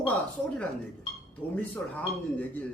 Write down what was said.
가 솔이라는 얘기. 도미솔 하합님 얘기를.